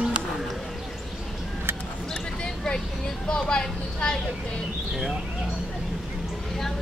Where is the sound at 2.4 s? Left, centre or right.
Centre.